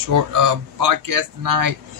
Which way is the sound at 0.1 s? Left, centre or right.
Right.